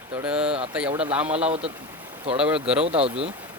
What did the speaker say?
थोडं आता एवढा लांब आला होता, थोडा वेळ गरवता अजून.